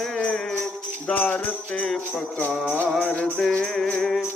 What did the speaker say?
در تے پکاردے۔